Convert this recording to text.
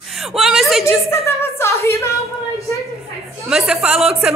Ué, mas você disse que você tava só rindo, eu falei, gente, mas você falou que você não.